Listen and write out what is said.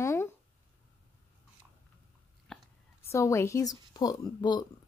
So wait, he's put.